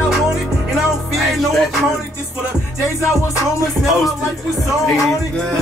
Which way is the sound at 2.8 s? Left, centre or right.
Left.